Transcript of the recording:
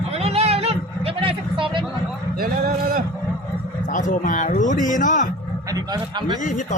เอาไปรุ่นเลยรุ่นเก็บไม่ได้สักสอบเลย เร็วเร็วเร็วเร็ว สาวโทรมารู้ดีเนาะ ให้เด็กน้อยเขาทำไหม นี่พี่ต่อ